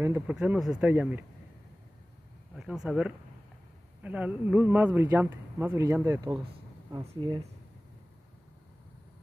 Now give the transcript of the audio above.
Porque se nos estrella, mire. Alcanza a ver la luz más brillante de todos. Así es.